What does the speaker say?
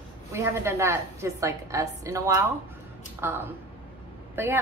We haven't done that just like us in a while. But yeah,